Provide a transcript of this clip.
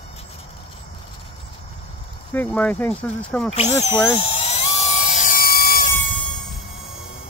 I think my thing says it's coming from this way.